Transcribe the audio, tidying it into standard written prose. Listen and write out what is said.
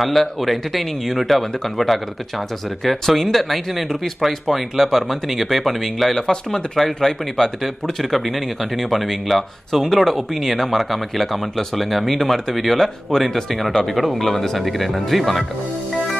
நல்ல ஒரு என்டர்டைனிங் யூனிட்டா வந்து கன்வெர்ட் ஆகிறதுக்கு சான்சஸ் இருக்கு. ஸோ இந்த 99 ருபீஸ் பிரைஸ் பாயிண்ட்ல பர் மந்த் நீங்க பே பண்ணுவீங்களா, இல்ல first month trial try பண்ணி பார்த்துட்டு பிடிச்சிருக்கு அப்படின்னா நீங்க கண்டினியூ பண்ணுவீங்களா? ஸோ உங்களோட ஒப்பீனியனை மறக்காம கீழே கமெண்ட்ல சொல்லுங்க. மீண்டும் அடுத்த வீடியோல ஒரு இன்ட்ரெஸ்டிங்கான டாபிக்கோட உங்களை வந்து சந்திக்கிறேன். நன்றி, வணக்கம்.